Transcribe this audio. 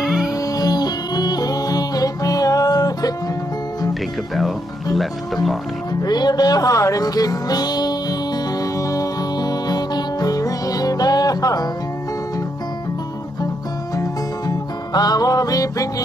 Kick me up, kick Tinker Bell left the party. Real damn hard and kick me real damn hard. I wanna be picky.